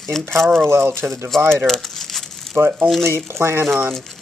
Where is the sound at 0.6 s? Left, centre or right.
Right.